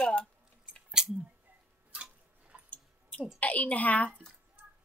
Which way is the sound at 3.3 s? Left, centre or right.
Left.